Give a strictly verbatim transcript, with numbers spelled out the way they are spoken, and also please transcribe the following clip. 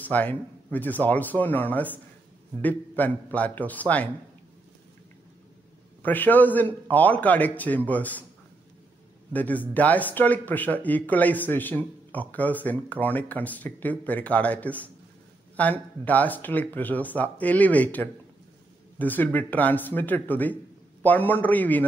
Sign, which is also known as dip and plateau sign. Pressures in all cardiac chambers, that is diastolic pressure equalization, occurs in chronic constrictive pericarditis and diastolic pressures are elevated. This will be transmitted to the pulmonary venous.